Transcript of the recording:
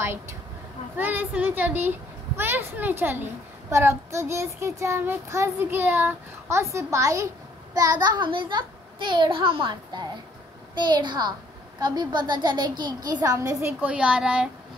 White. फिर इसने चली, फिर इसने चली, पर अब तो ये इसके चाल में फंस गया। और सिपाही पैदा हमेशा टेढ़ा मारता है, टेढ़ा। कभी पता चले कि सामने से कोई आ रहा है।